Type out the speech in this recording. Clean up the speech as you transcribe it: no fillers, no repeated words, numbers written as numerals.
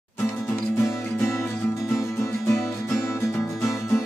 (no speech)